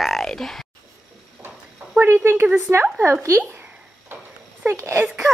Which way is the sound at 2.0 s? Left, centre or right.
Right.